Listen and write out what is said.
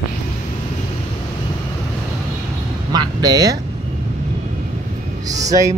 Mặt đĩa.